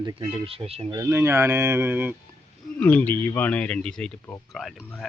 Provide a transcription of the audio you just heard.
എന്തൊക്കെയുണ്ട് വിശേഷങ്ങൾ? ഇന്ന് ഞാൻ ലീവാണ്, 2 ദിവസമായിട്ട് ഇപ്പോൾ കാലുമ്മ.